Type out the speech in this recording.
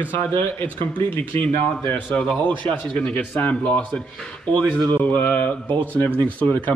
Inside there, it's completely cleaned out there, so the whole chassis is going to get sandblasted. All these little bolts and everything still going to come.